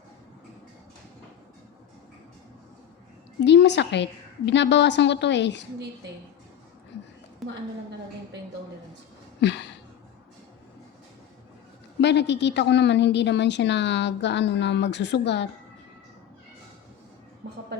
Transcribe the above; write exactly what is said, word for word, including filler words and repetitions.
Di masakit. Binabawasan ko to eh. Hindi, te. Maano lang talaga yung pain tolerance ko. Ba, nakikita ko naman, hindi naman siya nag, ano, na magsusugat. Makapal.